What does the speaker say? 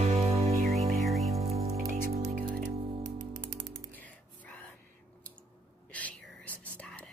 Mary Berry. It tastes really good. From Shears Static.